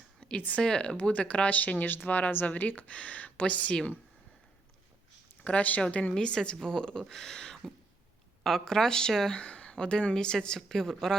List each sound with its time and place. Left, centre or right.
0.2 s a sound: centre
0.6 s a woman's voice: centre
5.4 s a woman's voice: left
6.1 s a woman's voice: centre
9.4 s a woman's voice: left